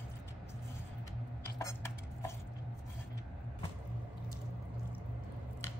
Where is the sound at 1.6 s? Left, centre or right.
Centre.